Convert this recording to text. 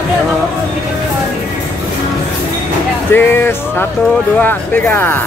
Cheese, 1, 2, 3.